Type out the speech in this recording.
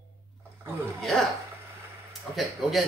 Good. Yeah. Okay, go again.